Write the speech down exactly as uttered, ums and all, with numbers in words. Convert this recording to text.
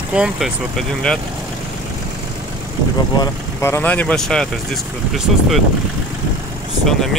То есть вот один ряд, либо борона небольшая, то есть диск тут присутствует. Все на месте.